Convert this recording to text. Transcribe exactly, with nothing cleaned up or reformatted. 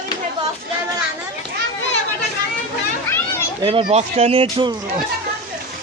এবার বক্সটা নিয়ে একটু।